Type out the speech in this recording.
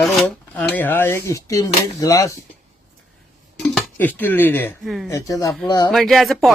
काढून आणि हा एक steam lid, glass steel lid आहे. याच्यात आपला म्हणजे as a.